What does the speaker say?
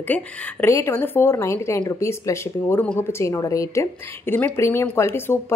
இருக்குது. ரேட் வந்து 499 rupees plus shipping. ஒரு முகப்பு செயினோட ரேட்டு. இதுவுமே premium quality, super.